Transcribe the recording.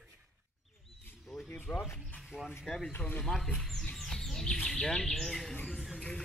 So he brought one cabbage from the market. Then.